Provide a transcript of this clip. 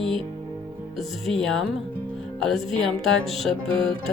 I zwijam, ale zwijam tak, żeby